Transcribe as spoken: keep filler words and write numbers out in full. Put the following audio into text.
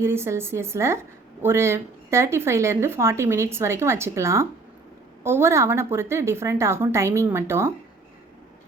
Degree செல்சியஸில் ஒரு thirty ஃபைவ்லேருந்து ஃபார்ட்டி மினிட்ஸ் வரைக்கும் வச்சுக்கலாம். ஒவ்வொரு அவனை பொறுத்து டிஃப்ரெண்ட் ஆகும் டைமிங் மட்டும்.